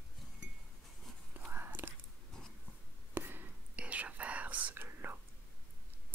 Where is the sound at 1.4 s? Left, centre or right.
Right.